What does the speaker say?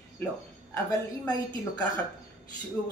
לא. אבל אם הייתי לוקחת שיעור.